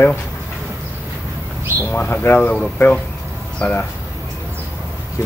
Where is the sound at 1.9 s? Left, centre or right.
Left.